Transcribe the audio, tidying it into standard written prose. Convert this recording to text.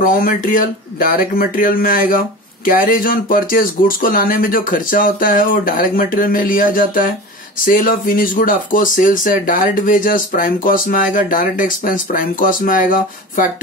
Raw material direct material में आएगा। Carriage on purchase, goods को लाने में जो खर्चा होता है वो डायरेक्ट मटेरियल में लिया जाता है। Sale of finish good of course sales है। Direct wages prime cost में आएगा, direct expense prime cost में आएगा। फैक्ट्री।